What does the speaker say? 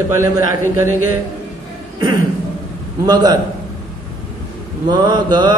पहले हम राइटिंग करेंगे मगर, म ग।